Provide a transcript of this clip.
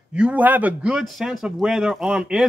You have a good sense of where their arm is.